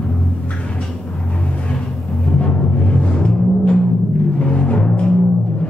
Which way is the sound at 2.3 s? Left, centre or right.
Left.